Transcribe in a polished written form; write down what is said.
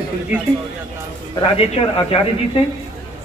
जी से, राजेश्वर आचार्य जी से।